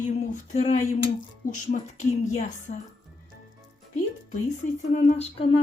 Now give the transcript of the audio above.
Втираємо у шматки м'яса. Підписуйтесь на наш канал.